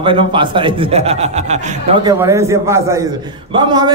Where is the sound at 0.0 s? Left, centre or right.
Centre.